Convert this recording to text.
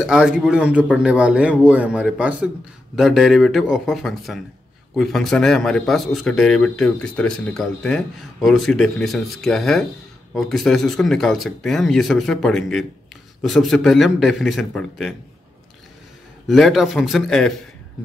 आज की वीडियो हम जो पढ़ने वाले हैं वो है हमारे पास the derivative of a function. कोई फंक्शन है हमारे पास, उसका डेरिवेटिव किस तरह से निकालते हैं और उसकी डेफिनेशन क्या है और किस तरह से उसको निकाल सकते हैं, हम ये सब इसमें पढ़ेंगे। तो सबसे पहले हम डेफिनेशन पढ़ते हैं। Let a function f।